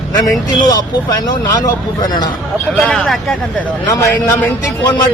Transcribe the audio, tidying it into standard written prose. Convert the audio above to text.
ನಮ್ಮ ಹೆಂಡತಿನೂ ಅಪ್ಪು ಫ್ಯಾನು, ನಾನು ಅಪ್ಪು ಫ್ಯಾನ್ ಅಣ್ಣ. ನಮ್ಮ ಹೆಂಡತಿಗೆ ಫೋನ್ ಮಾಡಿ.